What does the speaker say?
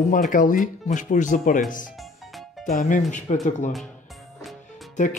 Marca ali, mas depois desaparece. Está mesmo espetacular. Até